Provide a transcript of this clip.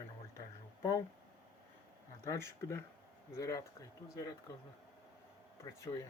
Вольтаж вже впав. А далі піде зарядка. І тут зарядка вже працює.